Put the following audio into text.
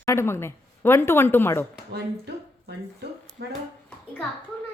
ಮಾಡು ಮಗನೆ, 1 2 1 2 ಮಾಡು. 1 2 1 2 ಮಾಡುವ. ಈಗ ಅಪ್ಪು.